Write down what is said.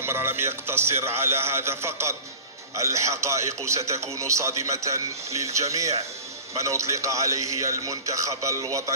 الأمر لم يقتصر على هذا فقط، الحقائق ستكون صادمة للجميع. من أطلق عليه المنتخب الوطني.